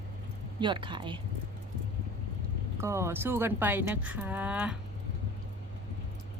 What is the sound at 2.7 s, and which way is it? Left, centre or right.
Speech, centre.